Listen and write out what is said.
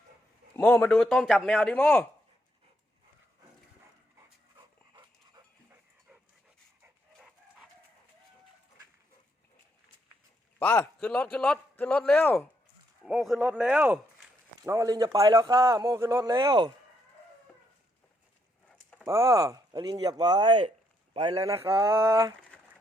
โมมาดูต้มจับแมวดิโม ไปขึ้นรถขึ้นรถขึ้นรถเร็ว โมขึ้นรถเร็ว น้องอลินจะไปแล้วค่ะ โมขึ้นรถเร็ว มาอลินเหยียบไว้ ไปแล้วนะคะ